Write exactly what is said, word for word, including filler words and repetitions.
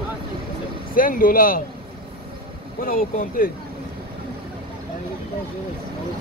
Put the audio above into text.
cinq dollars mpona kocompter.